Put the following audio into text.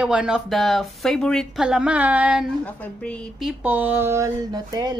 One of the favorite palaman of every people, Nutella.